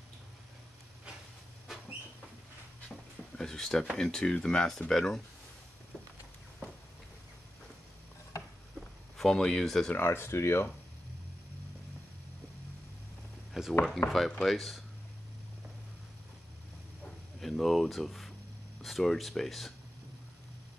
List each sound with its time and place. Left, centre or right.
3.3 s speech: centre
9.1 s speech: centre
9.9 s speech: left
13.5 s a sound: centre
14.0 s speech: centre
17.4 s a sound: centre
18.8 s speech: centre